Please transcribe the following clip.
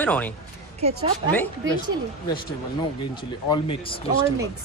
වෙනවනේ. Ketchup and green chili. Vegetable, no green chili, all mix. All mix.